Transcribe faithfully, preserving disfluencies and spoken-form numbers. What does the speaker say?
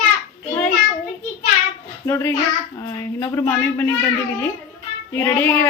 ನೋಡ್ರಿ, ಈಗ ಆ, ಇನ್ನೊಬ್ರು ಮಾಮಿ ಮನೆಗೆ ಬಂದೀವಿ ಇಲ್ಲಿ. ಈಗ ರೆಡಿ.